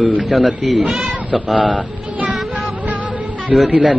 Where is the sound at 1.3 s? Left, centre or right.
Right.